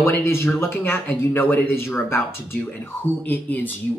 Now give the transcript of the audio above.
What it is you're looking at, and you know what it is you're about to do and who it is you